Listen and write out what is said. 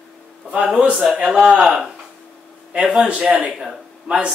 A Vanusa, ela é evangélica, mas